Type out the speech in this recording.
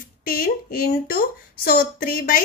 15 into so 3 by